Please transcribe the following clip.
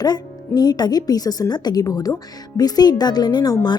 ನೀಟಾಗಿ ಪೀಸಸನ್ನು ತೆಗಿಬಹುದು. ಬಿಸಿ ಇದ್ದಾಗಲೇ ನಾವು.